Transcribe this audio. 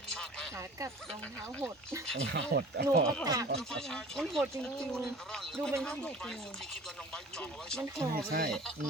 ขากลับรองเท้าหด หด หนูเอากลับมันหดจริงๆ ดูมันหด มันห่อ ใช่ใช่